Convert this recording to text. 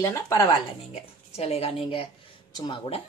இல்லைன்னா பரவாயில்ல, நீங்கள் चलेगा, நீங்கள் சும்மா கூட.